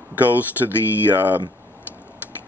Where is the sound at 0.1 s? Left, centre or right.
Right.